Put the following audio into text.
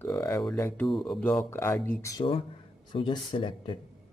I would like to block ArtGeek store, so just select it.